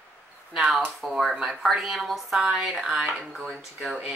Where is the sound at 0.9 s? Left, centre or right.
Centre.